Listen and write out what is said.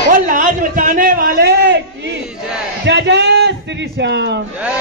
और लाज बचाने वाले की जय। जय श्री श्याम।